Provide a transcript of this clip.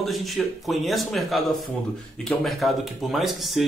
A gente conhece o mercado a fundo e que é um mercado que, por mais que seja